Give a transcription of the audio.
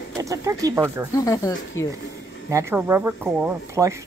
It's a turkey burger. That's cute. Natural rubber core, plush